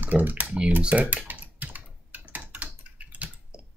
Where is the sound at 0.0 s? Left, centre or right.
Right.